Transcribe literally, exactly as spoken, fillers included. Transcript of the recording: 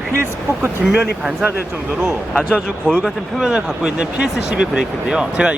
휠 스포크 뒷면이 반사될 정도로 아주 아주 거울 같은 표면을 갖고 있는 피에스십이 브레이크인데요. 제가.